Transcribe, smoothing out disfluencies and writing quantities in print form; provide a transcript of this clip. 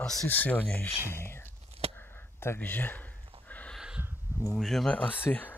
Asi silnější. Takže můžeme asi.